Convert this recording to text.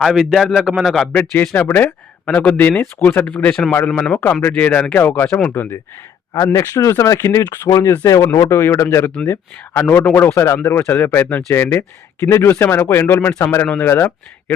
ఆ విద్యార్థులకు మనకు అప్డేట్ చేసినప్పుడే మనకు దీన్ని school certification model మనము కంప్లీట్ చేయడానికి అవకాశం ఉంటుంది. నెక్స్ట్ చూస్తే మన కిందికి స్క్రోల్ చేస్తే ఒక నోటు ఇవ్వడం జరుగుతుంది. ఆ నోటును కూడా ఒకసారి అందరూ కూడా చదివే ప్రయత్నం చేయండి. కింద చూస్తే మనకు ఎన్రోల్మెంట్ సమ్మరీ అని ఉంది కదా.